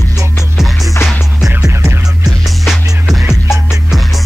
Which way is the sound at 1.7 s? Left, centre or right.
Right.